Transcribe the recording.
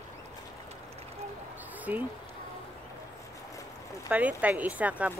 See? Palit tag isa ka.